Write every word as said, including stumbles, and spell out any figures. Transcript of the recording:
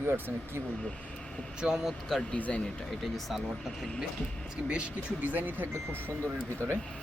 Viewers, আমি কি বলবো, খুব চমৎকার ডিজাইন এটা। এটা যে সালোয়ারটা থাকবে, আজকে বেশ কিছু ডিজাইনই থাকবে খুব সুন্দরের ভিতরে।